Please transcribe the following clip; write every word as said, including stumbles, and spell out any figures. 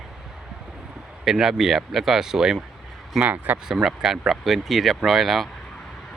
เป็นระเบียบแล้วก็สวย มากครับสำหรับการปรับพื้นที่เรียบร้อยแล้ว